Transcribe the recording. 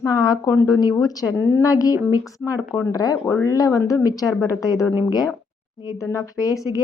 ಹಾಕ್ಕೊಂಡು ನೀವು ಚೆನ್ನಾಗಿ ಮಿಕ್ಸ್ ಮಾಡಿಕೊಂಡ್ರೆ ಒಳ್ಳೆ ಒಂದು ಮಿಕ್ಚರ್ ಬರುತ್ತೆ ಇದು ನಿಮಗೆ. ಇದನ್ನು ಫೇಸಿಗೆ.